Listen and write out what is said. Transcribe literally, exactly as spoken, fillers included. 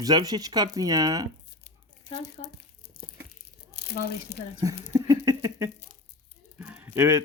Güzel bir şey çıkartın ya. Sen çıkar. Vazgeçtim, sen açma. Evet.